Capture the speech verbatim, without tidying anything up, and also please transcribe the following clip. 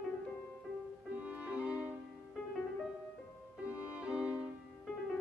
(no speech)